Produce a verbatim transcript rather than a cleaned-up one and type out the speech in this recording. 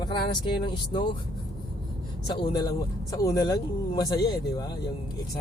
Nakaranas kayo ng snow? Sa una lang, sa una lang masaya eh, di ba? Yung excited.